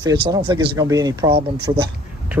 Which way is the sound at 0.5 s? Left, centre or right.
Centre.